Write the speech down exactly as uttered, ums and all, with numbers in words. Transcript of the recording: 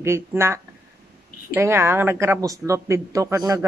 Gate na. Kaya nga ang nagkarabuslot didto kag nag.